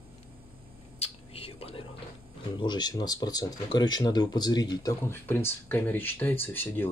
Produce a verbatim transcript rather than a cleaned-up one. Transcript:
Ебаный рот. Ну, уже семнадцать процентов. Ну, короче, надо его подзарядить. Так он, в принципе, в камере читается и все делает.